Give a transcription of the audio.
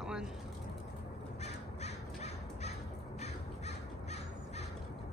One.